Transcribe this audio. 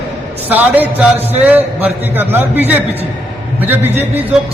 450 भरती करणार बीजेपीची, म्हणजे बीजेपी जो.